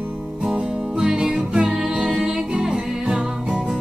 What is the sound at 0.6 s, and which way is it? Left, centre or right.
Music, centre.